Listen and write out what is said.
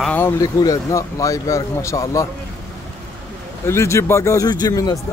عام لك ولادنا، الله يبارك ما شاء الله. اللي يجيب bagage ويجيب من الناس.